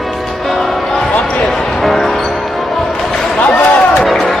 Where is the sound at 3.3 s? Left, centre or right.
Centre.